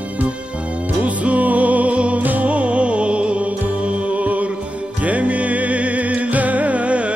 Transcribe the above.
Uzun olur gemiler.